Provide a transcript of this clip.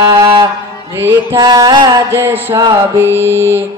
বৃথা যে সবই।